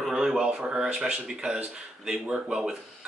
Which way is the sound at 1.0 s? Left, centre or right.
Centre.